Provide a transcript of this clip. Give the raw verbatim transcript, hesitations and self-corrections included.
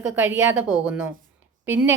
കഴിയാതെ പോകുന്നു. പിന്നെ.